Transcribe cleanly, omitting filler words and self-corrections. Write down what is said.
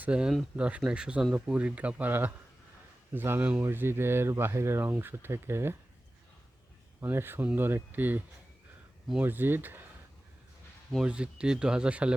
10 নং ঈশ্বরচন্দ্রপুর ঈদগাহপাড়া জামে মসজিদের বাহিরের অংশ থেকে অনেক সুন্দর একটি মসজিদ। মসজিদটি 2000 সালে।